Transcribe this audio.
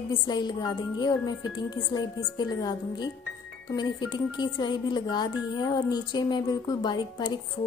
भी सिलाई लगा देंगे और मैं फिटिंग की सिलाई भी इस पर लगा दूंगी। तो मैंने फिटिंग की सिलाई भी लगा दी है और नीचे मैं बिल्कुल बारीक बारीक।